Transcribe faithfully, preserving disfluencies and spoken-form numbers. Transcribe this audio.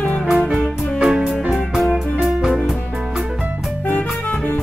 (no speech)